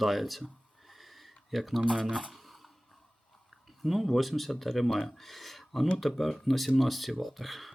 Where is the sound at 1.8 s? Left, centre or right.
Right.